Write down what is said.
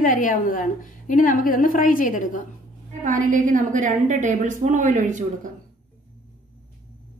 അരിയാവുന്നതാണ്. ഇനി നമുക്കിതൊന്ന് ഫ്രൈ ചെയ്തെടുക്കാം. പാനിലേക്ക് നമുക്ക് 2 table spoon oil ഒഴിച്ചു കൊടുക്കാം.